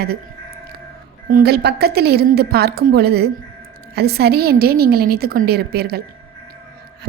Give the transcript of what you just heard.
உங்கள் பக்கத்தில் இருந்து பார்க்கும் பொழுது அது சரி என்றே நீங்கள் நினைத்து கொண்டிருப்பீர்கள்.